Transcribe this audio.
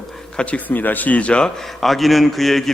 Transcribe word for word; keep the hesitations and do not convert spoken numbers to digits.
같이 읽습니다. 시작. 악인은 그의 길